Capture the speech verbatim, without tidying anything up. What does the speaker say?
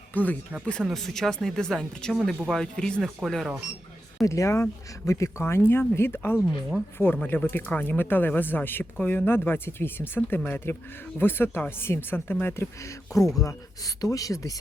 Плит. Написано "сучасний дизайн", причому вони бувають в різних кольорах. Для випікання від Алмо. Форма для випікання металева з защіпкою на двадцять вісім сантиметрів, висота сім сантиметрів, кругла сто шістдесят.